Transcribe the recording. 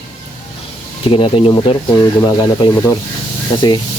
Checkin natin yung motor kung gumagana pa yung motor. Kasi